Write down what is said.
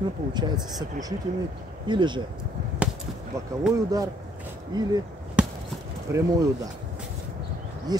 Получается сокрушительный или же боковой удар, или прямой удар.